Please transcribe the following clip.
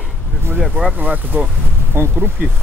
Ты смотри, аккуратно, Вася, а то он хрупкий.